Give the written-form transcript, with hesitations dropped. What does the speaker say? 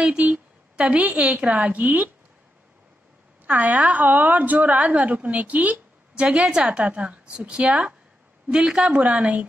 रही थी। तभी एक राहगीर आया और जो रात भर रुकने की जगह चाहता था। सुखिया दिल का बुरा नहीं।